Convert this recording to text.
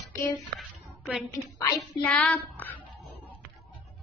के 25 लाख।